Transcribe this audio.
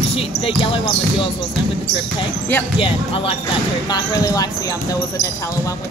The yellow one was yours, wasn't it, with the drip cake? Yep. Yeah, I liked that too. Mark really likes the there was a Nutella one with